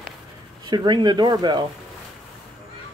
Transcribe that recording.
Should ring the doorbell.